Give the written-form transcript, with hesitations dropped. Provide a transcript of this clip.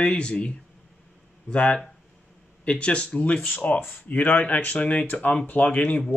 Easy that it just lifts off. You don't actually need to unplug any